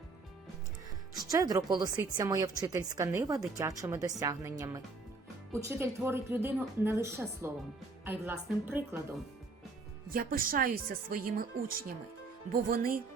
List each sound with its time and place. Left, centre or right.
1.3 s a woman's voice: centre
10.1 s speech: right
12.6 s speech: right